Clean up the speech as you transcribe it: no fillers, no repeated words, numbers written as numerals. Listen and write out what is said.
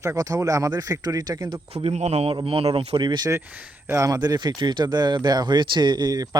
একটা কথা বলে, আমাদের ফ্যাক্টরিটা কিন্তু খুবই মনোরম পরিবেশে আমাদের এই ফ্যাক্টরিটা দেওয়া হয়েছে।